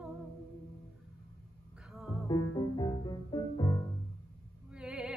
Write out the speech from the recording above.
Come.